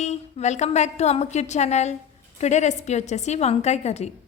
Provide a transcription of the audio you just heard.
Welcome back to Ammu cute channel. Today recipe వచ్చేసి వంకాయ curry.